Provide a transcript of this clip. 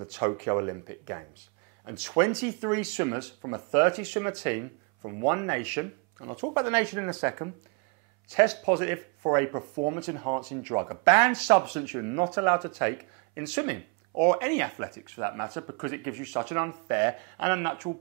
The Tokyo Olympic Games. And 23 swimmers from a 30 swimmer team from one nation, and I'll talk about the nation in a second, test positive for a performance enhancing drug, a banned substance you're not allowed to take in swimming, or any athletics for that matter, because it gives you such an unfair and unnatural